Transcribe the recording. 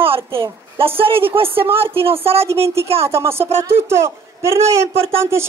Morte. La storia di queste morti non sarà dimenticata, ma soprattutto per noi è importante.